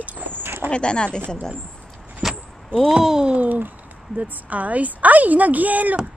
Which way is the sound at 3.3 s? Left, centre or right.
Right.